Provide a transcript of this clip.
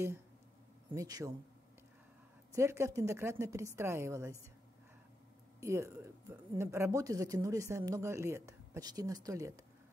Мечом. Церковь неоднократно перестраивалась, и работы затянулись на много лет, почти на 100 лет.